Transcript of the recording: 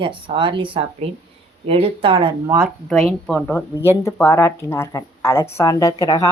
Charlie Chaplin, எழுத்தாளர் Mark Twain போன்றோர் வியந்து பாராட்டினார்கள். Alexander Graham.